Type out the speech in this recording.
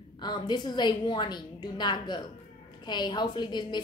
This is a warning. Do not go. Okay, hopefully this message.